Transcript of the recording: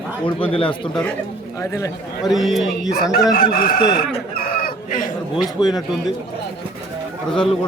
కోడి పందాలు వేస్తుంటారు. మరి ఈ సంక్రాంతిని చూస్తే మరి బోసిపోయినట్టుంది. ప్రజలు కూడా.